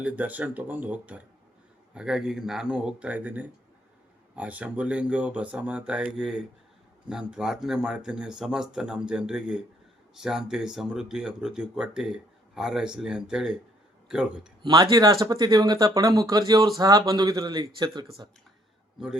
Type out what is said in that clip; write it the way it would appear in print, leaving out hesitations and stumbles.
ಅಲ್ಲಿ ದರ್ಶನ ತೊಗೊಂಡು ಹೋಗ್ತಾರೆ. ಹಾಗಾಗಿ ಈಗ ನಾನು ಹೋಗ್ತಾ ಇದ್ದೀನಿ. ಆ ಶಂಭುಲಿಂಗ ಬಸಮ್ಮ ತಾಯಿಗೆ ನಾನು ಪ್ರಾರ್ಥನೆ ಮಾಡ್ತೀನಿ, ಸಮಸ್ತ ನಮ್ಮ ಜನರಿಗೆ ಶಾಂತಿ, ಸಮೃದ್ಧಿ, ಅಭಿವೃದ್ಧಿ ಕೊಟ್ಟು ಹಾರೈಸಲಿ ಅಂತೇಳಿ ಕೇಳ್ಕೊತೀನಿ. ಮಾಜಿ ರಾಷ್ಟ್ರಪತಿ ದಿವಂಗತ ಪ್ರಣಬ್ ಮುಖರ್ಜಿ ಅವರು ಸಹ ಬಂದೋಗಿದ್ರು ಅಲ್ಲಿ ಕ್ಷೇತ್ರಕ್ಕೆ ಸರ್. ನೋಡಿ.